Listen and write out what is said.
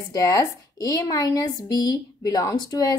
S dash, A minus B belongs to S